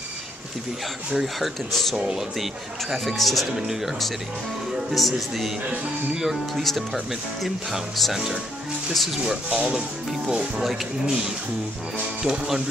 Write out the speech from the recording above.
At the very, very heart and soul of the traffic system in New York City. This is the New York Police Department Impound Center. This is where all of people like me who don't